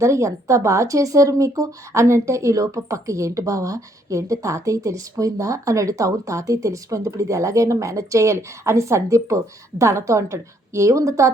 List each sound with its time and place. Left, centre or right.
0.0 s speech: right